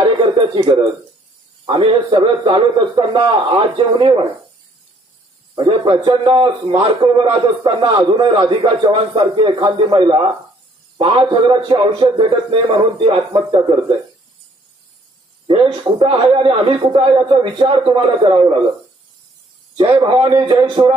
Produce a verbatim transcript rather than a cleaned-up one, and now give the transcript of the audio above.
कार्यकर्त्याची गरज. आम्ही हे सगळं चालवत असताना आज जे उणीव आहे, म्हणजे प्रचंड मार्क उभं राहत असताना अजूनही राधिका चव्हाण सारखी एखादी महिला पाच हजाराची औषध भेटत नाही म्हणून ती आत्महत्या करते. देश कुठं आहे आणि आम्ही कुठं आहे याचा विचार तुम्हाला करावा लागेल. जय भवानी, जय शिवराय.